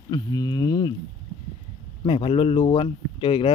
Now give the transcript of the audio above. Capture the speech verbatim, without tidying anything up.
อือหือ แม่พันธุ์ล้วนๆเจออีกแล้ว